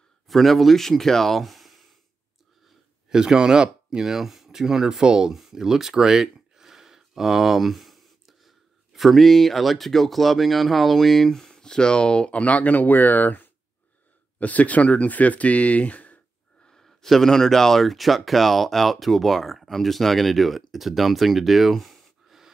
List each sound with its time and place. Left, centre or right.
0.3 s speech: centre
3.1 s speech: centre; by 16.2 s left
16.6 s speech: centre